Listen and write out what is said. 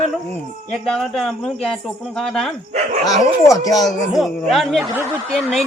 એક દાડો તો આપણું કે આ ટોપણું ખાવા થાય ને. આ હું બોલ. હું મેં કીધું તું તે નહીં.